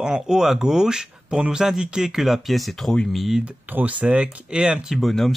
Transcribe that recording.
en haut à gauche pour nous indiquer que la pièce est trop humide, trop sec et un petit bonhomme